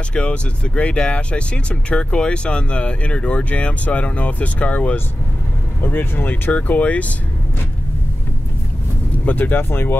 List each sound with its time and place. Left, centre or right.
0.1 s speech: left
5.8 s speech: left
9.2 s speech: left